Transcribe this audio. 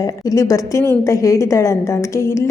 ಇಲ್ಲಿ ಬರ್ತೀನಿ ಅಂತ ಹೇಳಿದಾಳೆ ಅಂತ. ಅದಕ್ಕೆ ಇಲ್ಲ.